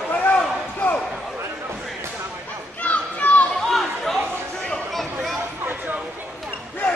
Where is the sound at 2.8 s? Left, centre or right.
Left.